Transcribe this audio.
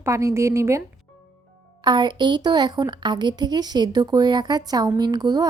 পানি দিয়ে নেবেন। আর এই তো এখন আগে থেকে সেদ্ধ করে রাখা চাউমিনগুলো।